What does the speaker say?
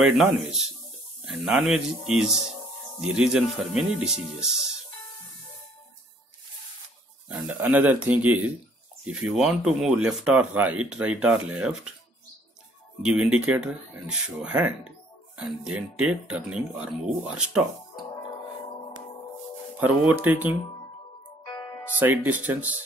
Avoid non-veg, and non-veg is the reason for many diseases. And another thing is, if you want to move left or right, right or left, give indicator and show hand, and then take turning or move or stop. For overtaking, sight distance.